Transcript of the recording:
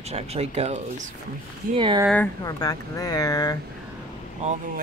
Which actually goes from here or back there all the way.